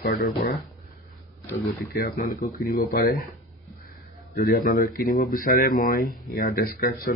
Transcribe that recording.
ফ্লিপকাৰ্টৰ পৰা। তো গতিকে আপোনালোকেও কিনিব পাৰে। যদি আপোনালোকে কিনিব বিচাৰে, মই ইয়াৰ ডেছক্ৰিপশ্যন।